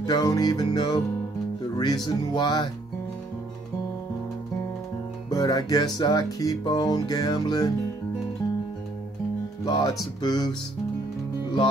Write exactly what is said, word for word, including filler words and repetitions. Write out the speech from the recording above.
Don't even know the reason why, but I guess I keep on gambling. Lots of booze, lots.